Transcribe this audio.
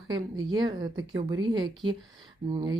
Є такі оберіги, які